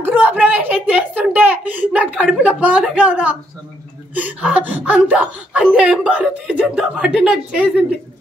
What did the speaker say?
గృహప్రవేశం చేస్తుంటే నా కడుపులో బాధ కాదా? అంత అన్యాయం భారతీయ జనతా పార్టీ నాకు చేసింది.